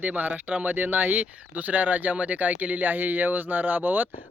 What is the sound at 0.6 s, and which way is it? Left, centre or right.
Speech, right.